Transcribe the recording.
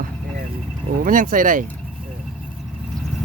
แม่น โอ้ มันยังใช้ได้ เออ